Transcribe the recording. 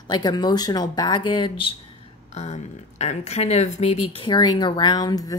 like emotional baggage. I'm kind of maybe carrying around the